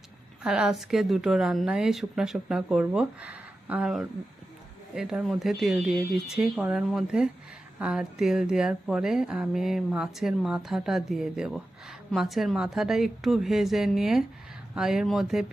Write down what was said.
আর আজকে দুটো রান্নাই শুকনা শুকনা করব। আর এটার মধ্যে তেল দিয়ে দিচ্ছি কড়ার মধ্যে। আর তেল দেওয়ার পরে আমি মাছের মাথাটা দিয়ে দেব। মাছের মাথাটা একটু ভেজে নিয়ে আর এর মধ্যে।